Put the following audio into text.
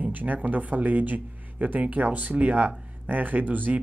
Né? Quando eu falei de eu tenho que auxiliar, né, reduzir,